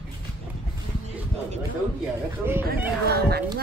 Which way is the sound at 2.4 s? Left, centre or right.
Centre.